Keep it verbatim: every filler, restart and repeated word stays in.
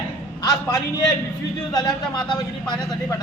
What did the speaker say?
आज पाणी नाही आहे. वीस वीस दिवस झाले आमच्या माता भगिनी पाण्यासाठी.